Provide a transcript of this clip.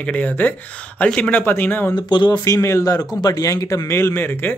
கிடையாது. அல்டிமேட்டாக பார்த்தீங்கன்னா வந்து பொதுவாக ஃபீமேல் தான் இருக்கும். பட் என்கிட்ட மேலுமே இருக்குது.